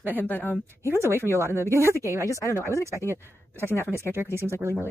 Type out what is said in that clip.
Met him, but he runs away from you a lot in the beginning of the game. I don't know. I wasn't expecting that from his character because he seems like really more.